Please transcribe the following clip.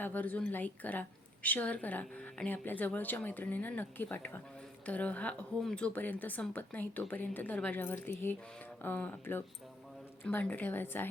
आवर्जून लाईक करा, शेअर करा आणि आपल्या जवळच्या मैत्रिणींना नक्की पाठवा. तर हा होम जोपर्यंत संपत नाही तोपर्यंत दरवाजावरती हे आपलं भांडं ठेवायचं आहे.